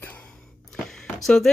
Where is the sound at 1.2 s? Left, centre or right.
Centre.